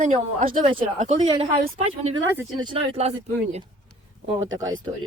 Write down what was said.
На ньому аж до вечора. А коли я лягаю спати, вони вилазять і починають лазити по мені. О, така історія.